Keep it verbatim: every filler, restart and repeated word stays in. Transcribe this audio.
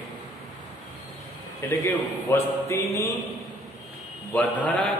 એટલે કે વસ્તીની વધારા.